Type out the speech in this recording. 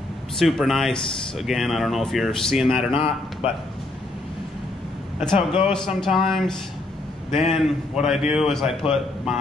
Super nice. Again, I don't know if you're seeing that or not, but that's how it goes sometimes. Then what I do is I put my